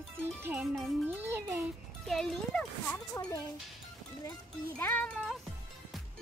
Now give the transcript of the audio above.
Oxígeno, miren, qué lindos árboles. Respiramos.